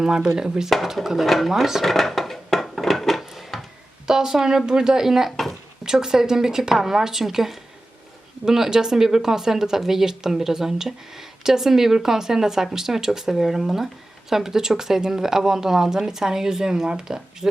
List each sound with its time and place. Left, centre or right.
0.0 s a woman's voice: right
1.0 s speech: centre
1.8 s dishes: centre
3.5 s a sound: centre
4.0 s a woman's voice: centre